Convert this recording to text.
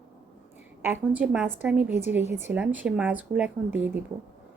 এখন যে মাছটা আমি ভেজে রেখেছিলাম সে মাছগুলো এখন দিয়ে দিব।